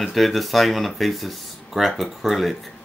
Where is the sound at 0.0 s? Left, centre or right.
Centre.